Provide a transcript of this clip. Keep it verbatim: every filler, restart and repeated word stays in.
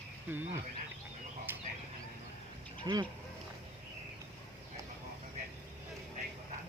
อืม อืม